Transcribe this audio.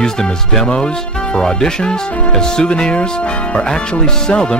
Use them as demos, for auditions, as souvenirs, or actually sell them.